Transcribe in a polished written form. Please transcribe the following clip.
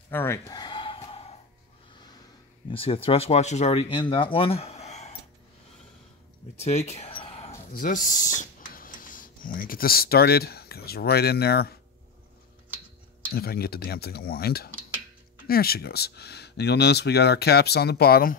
All right. You see the thrust washer's already in that one. We take this. We get this started. Goes right in there. If I can get the damn thing aligned. There she goes. And you'll notice we got our caps on the bottom.